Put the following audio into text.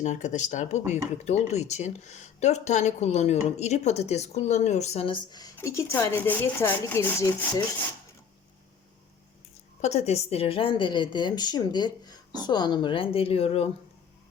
Arkadaşlar bu büyüklükte olduğu için 4 tane kullanıyorum. İri patates kullanıyorsanız 2 tane de yeterli gelecektir. Patatesleri rendeledim. Şimdi soğanımı rendeliyorum.